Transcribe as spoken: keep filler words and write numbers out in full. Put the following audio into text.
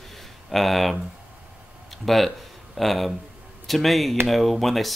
Um, but um, to me, you know, when they